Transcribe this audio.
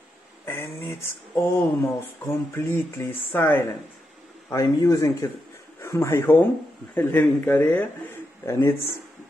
And it's almost completely silent. I'm using it my home, living area, and it's